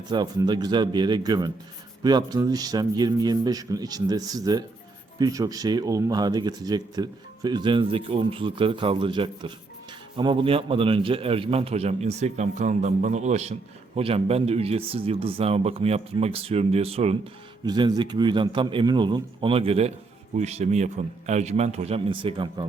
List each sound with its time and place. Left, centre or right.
0.1 s a man's voice: centre